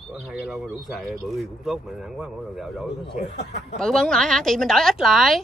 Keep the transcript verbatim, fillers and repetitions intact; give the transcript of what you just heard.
Có hai ga lông đủ xài, bự thì cũng tốt mà nặng quá, mỗi lần đổ đổi có xe. Bự bự nổi hả? Thì mình đổi ít lại.